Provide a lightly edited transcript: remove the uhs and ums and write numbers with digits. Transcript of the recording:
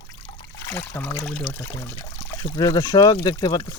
একটা মাগুরের ভিডিও করতেছি। সুপ্রিয় দর্শক, দেখতে পাচ্ছেন।